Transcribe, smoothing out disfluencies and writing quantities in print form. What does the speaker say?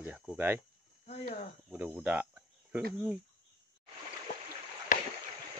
Ulih aku guys. Budak-budak.